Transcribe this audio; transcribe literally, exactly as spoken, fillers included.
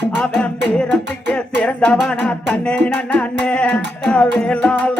அவன் வீரத்துக்கு சிறந்தவனா தன்னே நானே. வேளாள.